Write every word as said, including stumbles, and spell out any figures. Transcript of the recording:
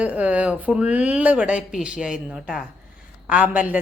Full ഇവിടെ എപ്പീഷ്യായിരുന്നു കേട്ടാ. ആമ്പലിന്റെ.